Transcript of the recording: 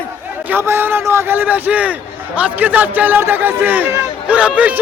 খাবাইও না নোয়াখালী বেশি। আজকে যা ট্রেলার দেখাইছি পুরো বিশ্ব।